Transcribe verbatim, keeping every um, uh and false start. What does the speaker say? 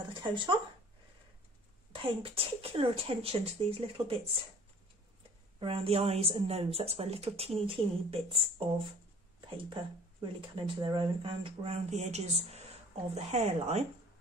Another coat on, paying particular attention to these little bits around the eyes and nose. That's where little teeny teeny bits of paper really come into their own, and round the edges of the hairline.